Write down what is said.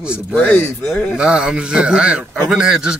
Was brave, man. Nah, I'm just saying, I really had just.